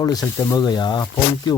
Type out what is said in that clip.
올렸을 때 먹어야 봄기운.